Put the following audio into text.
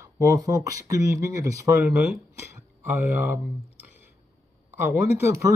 Well, folks, good evening. It is Friday night. I wanted to first.